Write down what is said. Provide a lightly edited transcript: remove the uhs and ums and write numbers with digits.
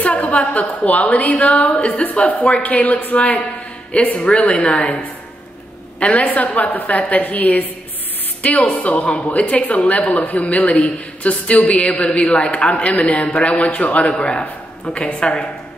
Talk about the quality though. Is this what 4K looks like? It's really nice. And let's talk about the fact that he is still so humble. It takes a level of humility to still be able to be like, I'm Eminem, but I want your autograph. Okay, sorry.